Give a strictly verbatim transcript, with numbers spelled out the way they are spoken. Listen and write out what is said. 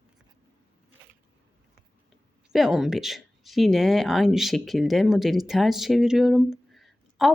Ve on bir. Yine aynı şekilde modeli ters çeviriyorum.